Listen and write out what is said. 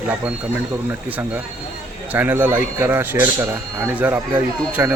आपण कमेंट करून नक्की सांगा. चॅनलला लाईक करा, शेअर करा आणि जर आपल्या यूट्यूब चॅनल.